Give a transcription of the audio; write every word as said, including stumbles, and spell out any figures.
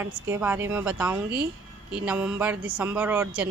के बारे में बताऊंगी कि नवंबर, दिसंबर और जनवरी।